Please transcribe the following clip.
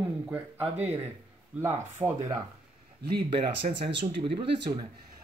Comunque avere la fodera libera senza nessun tipo di protezione.